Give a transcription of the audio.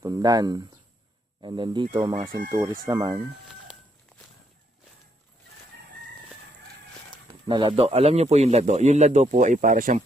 Tundan. And then dito, mga centuries naman na lado. Alam niyo po yung lado. Yung lado po ay para siyang